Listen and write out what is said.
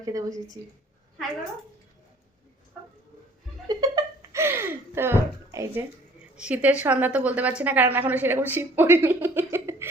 খেতে বসেছি। তো এই যে শীতের সন্ধ্যা তো বলতে পারছি না, কারণ এখনো সেরকম শীত পড়েনি।